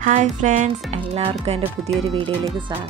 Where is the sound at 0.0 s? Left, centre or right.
Right.